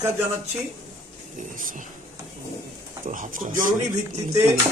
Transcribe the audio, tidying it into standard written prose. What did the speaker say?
জানাচ্ছি। খুব জরুরি ভিত্তিতে।